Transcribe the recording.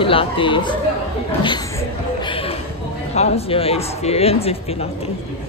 Pilates. How's your experience with Pilates?